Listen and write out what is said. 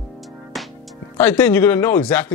Right then, you're gonna know exactly